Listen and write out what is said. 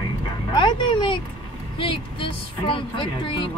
Why'd they make this from Victory?